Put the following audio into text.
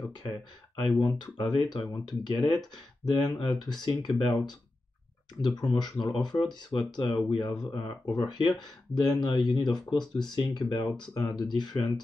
Okay, I want to have it, I want to get it. Then to think about the promotional offer. This is what we have over here. Then you need, of course, to think about the different